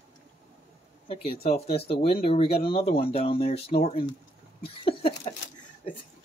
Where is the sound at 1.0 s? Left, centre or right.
Left.